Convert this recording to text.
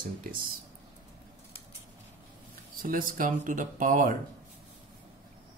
Percentage. So let's come to the power.